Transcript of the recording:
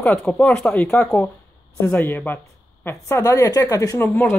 Ukratko pošta i kako se zajebat. E, sad dalje čekati još jedno možda.